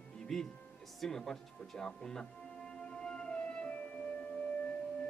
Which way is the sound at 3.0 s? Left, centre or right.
Centre.